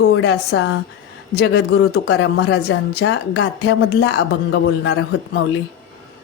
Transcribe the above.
गोड असा जगद्गुरु तुकाराम महाराजांच्या गाथ्यामधला अभंग बोलणार आहोत माऊली.